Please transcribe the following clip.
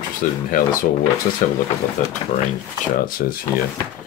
Interested in how this all works. Let's have a look at what that terrain chart says here.